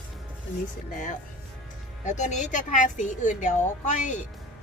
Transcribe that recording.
ตัวนี้เสร็จแล้ว แล้วตัวนี้จะทาสีอื่นเดี๋ยวค่อย